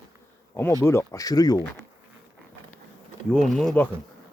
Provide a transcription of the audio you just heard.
Ama böyle aşırı yoğun. Yoğunluğu bakın.